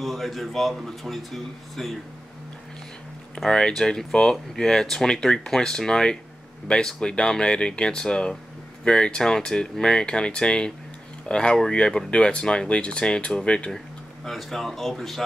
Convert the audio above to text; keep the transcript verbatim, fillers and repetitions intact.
A J Vaught, number twenty-two, senior. All right, A J Vaught, you had twenty-three points tonight, basically dominated against a very talented Marion County team. Uh, how were you able to do that tonight and lead your team to a victory? I just found open shot.